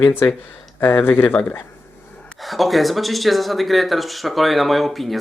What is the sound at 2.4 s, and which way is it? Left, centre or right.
Speech, centre.